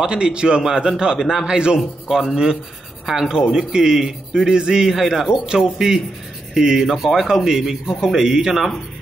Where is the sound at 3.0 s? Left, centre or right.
Centre.